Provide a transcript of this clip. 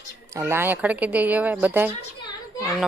એટલે અહીંયા ખડકી દઈએ હવે બધાય. એમનો.